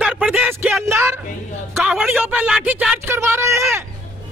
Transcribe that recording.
उत्तर प्रदेश के अंदर कांवड़ियों पर लाठीचार्ज करवा रहे हैं।